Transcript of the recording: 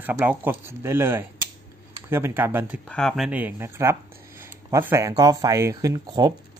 ครับเรากดได้เลย เพื่อเป็นการบันทึกภาพนั่นเองนะครับ วัดแสงก็ไฟขึ้นครบ